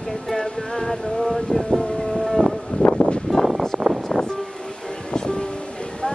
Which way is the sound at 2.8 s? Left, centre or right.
Left.